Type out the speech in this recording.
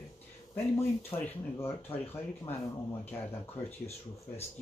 ولی ما این تاریخ هایی که من عنوان کردم، کرتیوس روفس.